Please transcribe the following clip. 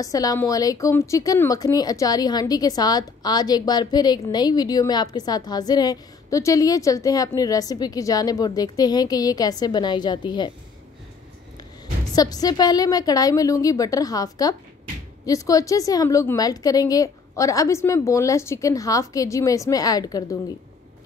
अस्सलामुअलैकुम। चिकन मखनी अचारी हांडी के साथ आज एक बार फिर एक नई वीडियो में आपके साथ हाजिर हैं। तो चलिए चलते हैं अपनी रेसिपी की जानिब और देखते हैं कि ये कैसे बनाई जाती है। सबसे पहले मैं कढ़ाई में लूँगी butter half cup, जिसको अच्छे से हम लोग मेल्ट करेंगे और अब इसमें boneless chicken half KG में इसमें ऐड कर दूँगी।